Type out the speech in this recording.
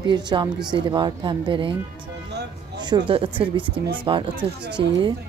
Bir cam güzeli var, pembe renk. Şurada ıtır bitkimiz var, ıtır çiçeği.